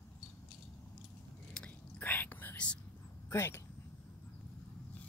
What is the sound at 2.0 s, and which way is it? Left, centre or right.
Whispering, left.